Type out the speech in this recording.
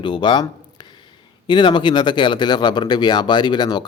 രൂപ. ഇനി നമുക്ക് ഇന്നത്തെ കേരളത്തിലെ റബ്ബറിന്റെ വ്യാപാരി വില നോക്കാം.